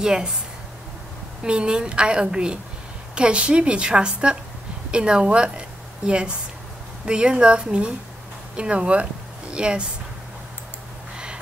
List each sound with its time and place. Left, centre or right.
0.0 s speech: centre
1.4 s a woman's voice: centre